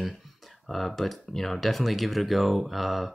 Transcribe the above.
But you know, definitely give it a go.